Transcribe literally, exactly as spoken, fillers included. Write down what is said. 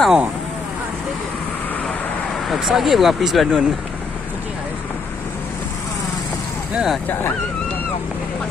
Oh. Besar lagi berapi sebelah nun. Ya, cak ah.